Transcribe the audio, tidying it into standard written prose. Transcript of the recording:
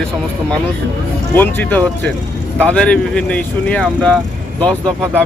যে সমস্ত মানুষ বঞ্চিত হচ্ছেন তাদেরই বিভিন্ন ইস্যু নিয়ে আমরা 10 দফা দাবি।